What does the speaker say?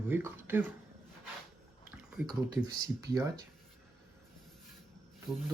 Викрутив всі 5. Тут.